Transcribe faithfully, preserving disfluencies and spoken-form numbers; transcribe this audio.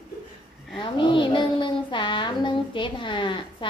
เอามีหนึ่งหนึ่งสามหนึ่งเจ็ดห้า